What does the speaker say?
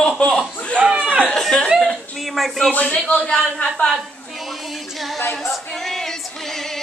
Me and my baby. So when they go down and high five, like up.